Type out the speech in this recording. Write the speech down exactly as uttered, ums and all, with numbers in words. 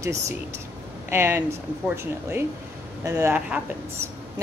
Deceit. And unfortunately, that happens.